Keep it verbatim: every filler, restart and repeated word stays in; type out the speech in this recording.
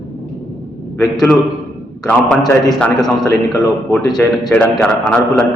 వ్యక్తులు గ్రామ పంచాయతీ స్థానిక సంస్థల ఎన్నికల్లో పోటీ చేయడానికి అనర్హులంటూ.